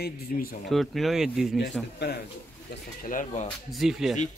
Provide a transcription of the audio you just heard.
700 ming so'm. 4 million 700 ming so'm. Kelishtirib beramiz. Доставка lar bor. Zifler.